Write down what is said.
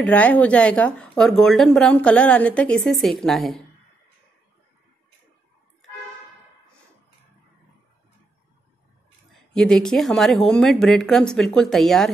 Dry हो जाएगा और golden brown colour आने तक इसे सेकना है। ये देखिए हमारे homemade bread crumbs बिल्कुल तैयार।